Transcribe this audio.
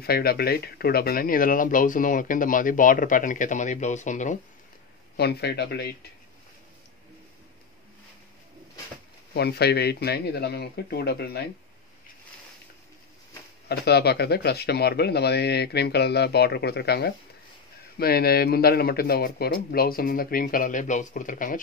1588, 299. இதெல்லாம் ப்ளவுஸ் வந்து உங்களுக்கு இந்த மாதிரி பார்டர் பேட்டர்னுக்கு ஏற்ற மாதிரி ப்ளவுஸ் வந்துடும். 1588, 1589. இதெல்லாமே உங்களுக்கு 299. அடுத்ததாக பார்க்குறது க்ரஷ்டு மார்பிள். இந்த மாதிரி க்ரீம் கலரில் பார்டர் கொடுத்துருக்காங்க. இந்த முந்தானியில் மட்டும் இந்த ஒர்க் வரும். ப்ளவுஸ் வந்து இந்த க்ரீம் கலர்லேயே ப்ளவுஸ் கொடுத்துருக்காங்க.